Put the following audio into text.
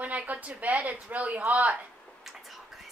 When I go to bed, it's really hot. It's hot, guys.